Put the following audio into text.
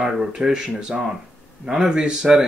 Rotation is on. None of these settings.